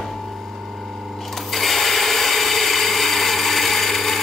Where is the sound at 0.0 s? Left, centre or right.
Centre.